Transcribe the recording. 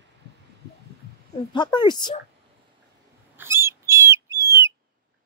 Puppers.